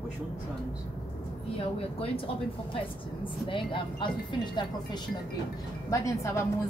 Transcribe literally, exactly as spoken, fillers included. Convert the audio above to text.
Questions and Yeah, we are going to open for questions. Then um, as we finish that professional bit, but then nsaba.